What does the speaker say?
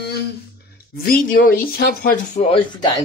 Video. Ich habe heute für euch wieder ein